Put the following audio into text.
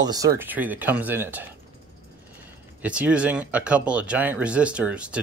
All the circuitry that comes in it. It's using a couple of giant resistors to